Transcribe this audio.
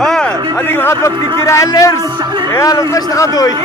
هذيك الغدوه كنتي ديرها على العرس، يلا تبقاش تغدوي.